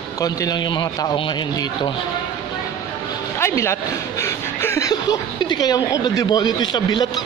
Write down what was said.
Konti lang yung mga tao ngayon dito. Ay, bilat! Hindi kaya ko ma-demonetize sa bilat.